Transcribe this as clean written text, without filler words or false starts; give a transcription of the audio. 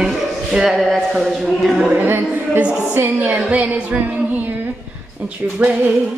Yeah, that's Chloe's room, I can't remember. And then there's Ksenia and Lena's room in here. Entryway.